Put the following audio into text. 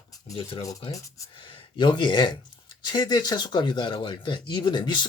문제 들어볼까요? 여기에 최대 최소값이다라고 할 때 2분의 미수.